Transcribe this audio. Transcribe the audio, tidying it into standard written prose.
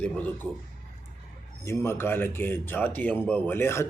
ಬದುಕು. ನಿಮ್ಮ ಕಾಲಕ್ಕೆ ಜಾತಿ ಎಂಬ ಒಲೆ.